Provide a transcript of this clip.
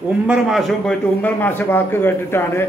ഉമ്മർ മാഷും പോയിട്ട് ഉമ്മർ മാഷ വാക്ക് കേട്ടിട്ടാണ്.